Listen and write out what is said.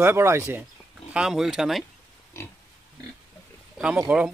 পৰা হৈছে, ফাৰ্ম হৈ উঠা নাই। ফাৰ্মৰ ঘৰ।